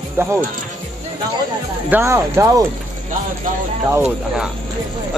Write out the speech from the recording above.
Dawood, Dawood, Dawood, हाँ।